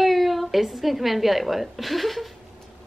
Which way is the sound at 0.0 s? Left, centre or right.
Centre.